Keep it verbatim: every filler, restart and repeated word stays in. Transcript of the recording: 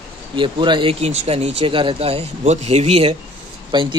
ये पूरा एक इंच का नीचे का रहता है, बहुत हेवी है, पैंतीस।